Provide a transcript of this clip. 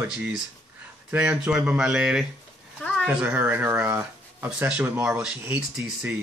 Jeez. Today I'm joined by my lady. Hi. Because of her and her obsession with Marvel. She hates DC.